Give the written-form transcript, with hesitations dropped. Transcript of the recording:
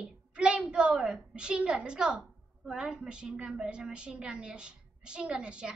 Flamethrower, machine gun, let's go. Well, not machine gun, but it's a machine gun-ish. Machine gun-ish, yeah.